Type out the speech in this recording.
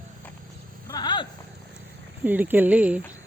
ఈడికెళ్ళి.